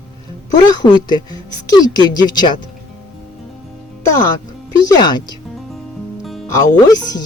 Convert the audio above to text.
Порахуйте, скільки дівчат? Так, 5. А ось.